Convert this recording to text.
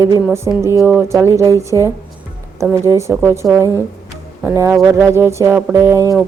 એવી મશીનરીઓ ચાલી રહી છે, તમે જોઈ શકો છો અહીં. અને આ વરરાજો છે આપણે અહીં.